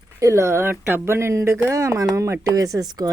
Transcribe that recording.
ఇలా టబ్బ నిండుగా మనం మట్టి వేసేసుకోవాలి.